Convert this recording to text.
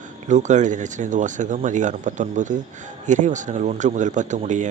லூக்கா எழுதிய நற்செய்தி வாசகம், அதிகாரம் 19, இறைவசனங்கள் 1 முதல் 10 முடிய.